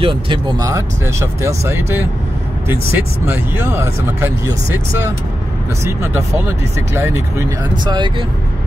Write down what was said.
Hier ein Tempomat, der ist auf der Seite. Den setzt man hier, also man kann hier setzen. Da sieht man da vorne diese kleine grüne Anzeige.